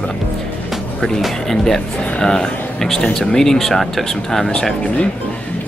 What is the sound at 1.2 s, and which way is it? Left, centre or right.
Speech, centre.